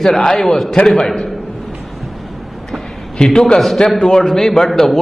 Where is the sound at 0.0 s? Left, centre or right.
Centre.